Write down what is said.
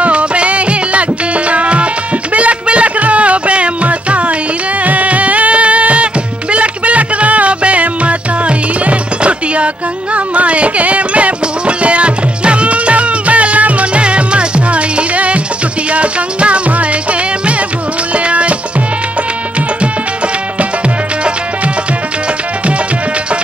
रोवे ही लगियां, बिलख बिलख रोवे मताई रे, बिलख बिलख रोवे मताई रे, छुटिया गंगा माए के मैं भूल आए, नम नम बलम ने मचाई रे, छुटिया गंगा माए के मैं भूल आए।